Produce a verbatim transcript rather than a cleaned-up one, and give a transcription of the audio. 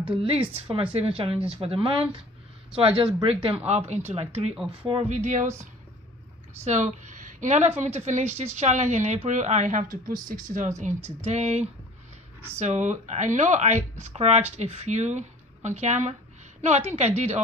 The list for my savings challenges for the month. So I just break them up into like three or four videos. So in order for me to finish this challenge in April, I have to put sixty dollars in today. So I know I scratched a few on camera. No, I think I did all.